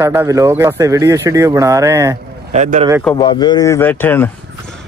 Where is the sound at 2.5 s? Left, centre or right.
Right.